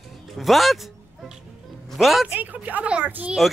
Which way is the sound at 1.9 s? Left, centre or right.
Centre.